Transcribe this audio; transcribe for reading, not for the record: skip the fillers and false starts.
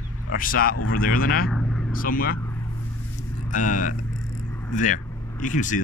Are sat over there now, somewhere. There, you can see.